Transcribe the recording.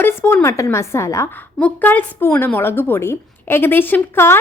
1 spoon mutton masala, 3/4 spoon മുളക് പൊടി, ഏകദേശം 1/4